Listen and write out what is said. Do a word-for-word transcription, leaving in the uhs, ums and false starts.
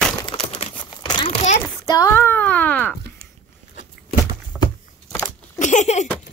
I said stop.